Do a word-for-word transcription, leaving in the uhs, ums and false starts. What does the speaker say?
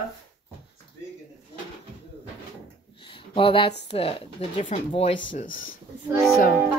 It's big and it's wonderful too. Well, that's the, the different voices. It's like So.